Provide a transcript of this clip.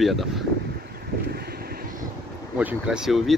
Обедов. Очень красивый вид.